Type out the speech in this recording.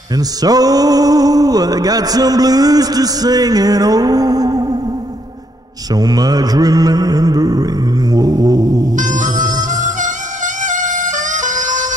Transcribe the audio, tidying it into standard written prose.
And so I got some blues to sing and oh, so much remembering. Whoa.